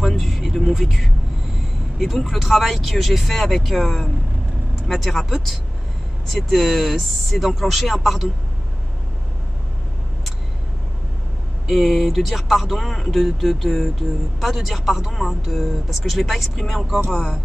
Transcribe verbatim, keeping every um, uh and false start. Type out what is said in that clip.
Point de vue et de mon vécu. Et donc le travail que j'ai fait avec euh, ma thérapeute, c'est de, c'est d'enclencher un pardon. Et de dire pardon, de, de, de, de, pas de dire pardon, hein, de, parce que je ne l'ai pas exprimé encore euh,